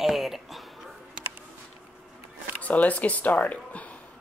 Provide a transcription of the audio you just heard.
Add it. So let's get started.